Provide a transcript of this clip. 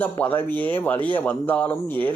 பதவியே வலிய வந்தாலும்.